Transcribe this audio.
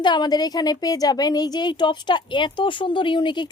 আমাদের এখানে পেয়ে যাবেন। এই যে এই টপসটা এত সুন্দর ইউনিক।